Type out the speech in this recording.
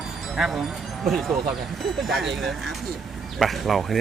ครับผม ไม่ได้โทรครับเนี่ยดักเองเลย ไปเรา